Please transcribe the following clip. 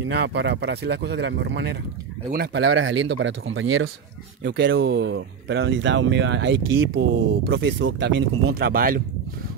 Y nada, para hacer las cosas de la mejor manera. ¿Algunas palabras de aliento para tus compañeros? Eu quero parabenizar a equipe, o professor que está vindo com um bom trabalho.